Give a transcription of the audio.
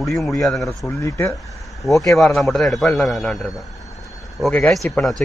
முடியும் முடியாதுங்கிற சொல்லிட்டு ஓகேவா இருந்தால் மட்டும் தான் எடுப்பேன், இல்லைனா வேணான்ருப்பேன். ஓகே கைஸ், இப்போ நான் செக்.